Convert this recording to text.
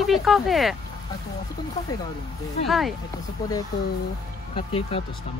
ビカフェ。あそこにカフェがあるんで、はい。そこでこうテイクアウトしたも